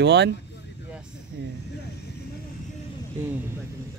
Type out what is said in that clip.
You won? Yes. Yeah.